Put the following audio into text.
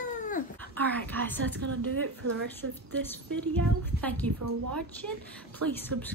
Alright guys, that's gonna do it for the rest of this video. Thank you for watching. Please subscribe.